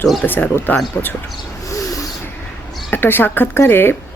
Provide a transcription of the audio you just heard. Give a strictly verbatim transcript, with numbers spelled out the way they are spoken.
চলতেছে, আর ও তো আট বছর। একটা সাক্ষাৎকারে।